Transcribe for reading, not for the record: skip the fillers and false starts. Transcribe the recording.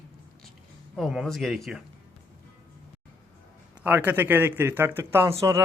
olmamız gerekiyor. Arka tekerlekleri taktıktan sonra